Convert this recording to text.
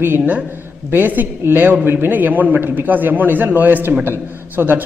Be in a basic layout will be in a M1 metal, because M1 is the lowest metal. So that's